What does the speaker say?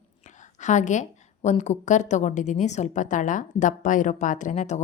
ಹಾಗೆ ಒಂದು ಕುಕ್ಕರ್ ತೊಗೊಂಡಿದ್ದೀನಿ, ಸ್ವಲ್ಪ ತಳ ದಪ್ಪ ಇರೋ ಪಾತ್ರೆನೇ.